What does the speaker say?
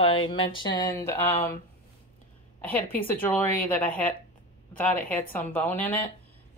I mentioned I had a piece of jewelry that I had thought it had some bone in it.